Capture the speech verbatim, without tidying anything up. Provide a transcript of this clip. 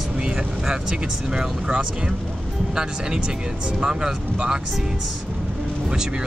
We ha- have tickets to the Maryland lacrosse game. Not just any tickets. Mom got us box seats, which should be really